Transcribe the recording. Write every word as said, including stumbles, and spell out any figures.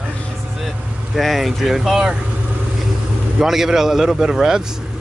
This is it. Dang, dude. Car. You want to give it a, a little bit of revs?